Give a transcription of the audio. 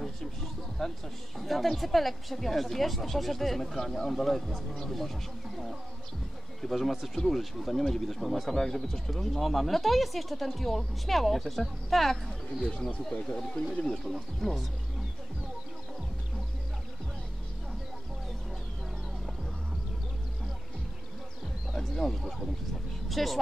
Czymś ten coś. To ten cypelek przewiążę, wiesz, tylko żeby. Zamykania, on daleko jest, tu możesz. Chyba że masz coś przedłużyć, bo tam nie będzie widać pod maską. Kawałek, żeby coś przedłużyć? No mamy. No to jest jeszcze ten tiul, śmiało. Jest jeszcze? Tak. Wiesz, na słupek, bo to nie będzie widać pod maską. No. Tak zwiążesz, to już potem przestawisz. Przyszła.